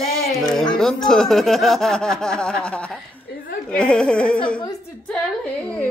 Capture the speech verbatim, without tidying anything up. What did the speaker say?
Don't It's okay. You're supposed to tell him.